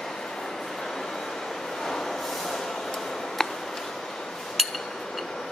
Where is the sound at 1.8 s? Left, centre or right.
Centre.